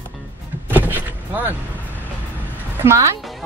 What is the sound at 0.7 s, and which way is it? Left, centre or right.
Vehicle, right.